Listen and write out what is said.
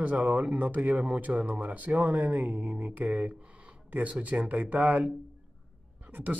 Procesador, no te lleves mucho de numeraciones, ni que 1080 y tal. Esto es